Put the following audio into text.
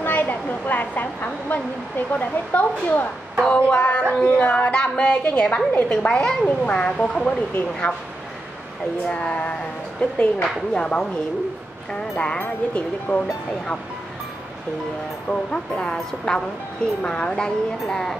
Nay đạt được là sản phẩm của mình thì cô đã thấy tốt chưa? Cô đam mê cái nghề bánh này từ bé nhưng mà cô không có điều kiện học. Thì trước tiên là cũng nhờ bảo hiểm đã giới thiệu cho cô đến đây học. Thì cô rất là xúc động khi mà ở đây là.